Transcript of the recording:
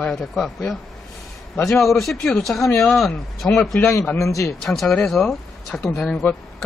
봐야 될 것 같고요. 마지막으로 CPU 도착하면 정말 불량이 맞는지 장착을 해서 작동되는 것.